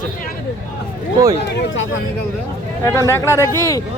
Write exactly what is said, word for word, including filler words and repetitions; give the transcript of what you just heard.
কই এটা ন্যাকড়া দেখি।